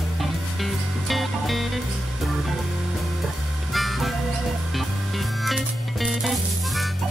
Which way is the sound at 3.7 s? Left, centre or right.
Centre.